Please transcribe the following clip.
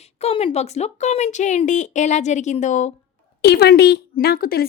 Comment బాక్స్లో comment చేయండి ఎలా జరిగిందో. ఇవ్వండి నాకు తెలిసి.